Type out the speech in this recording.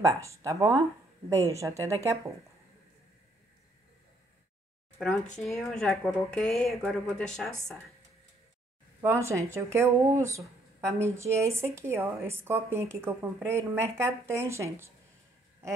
Embaixo, tá bom? Beijo, até daqui a pouco. Prontinho, já coloquei, agora eu vou deixar assar. Bom, gente, o que eu uso pra medir é esse aqui, ó. Esse copinho aqui que eu comprei, no mercado tem, gente.